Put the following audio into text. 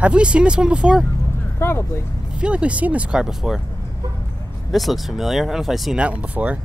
Have we seen this one before? Probably. I feel like we've seen this car before. This looks familiar. I don't know if I've seen that one before.